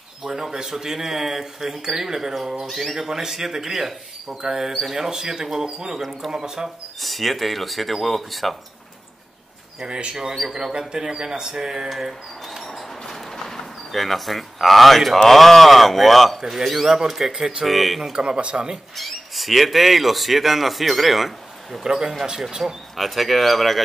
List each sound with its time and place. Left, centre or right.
0.2 s speech: centre
2.9 s speech: centre
7.0 s speech: centre
9.8 s speech: right
10.5 s speech: right
11.9 s speech: centre
12.4 s speech: centre
16.3 s speech: centre
16.6 s speech: centre
16.9 s speech: centre
17.6 s speech: centre
18.1 s speech: right
18.9 s speech: centre